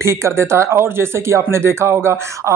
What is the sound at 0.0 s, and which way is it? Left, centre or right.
Speech, right.